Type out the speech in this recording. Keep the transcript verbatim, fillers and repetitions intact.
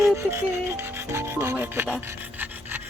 어떡해. 너무 예쁘다.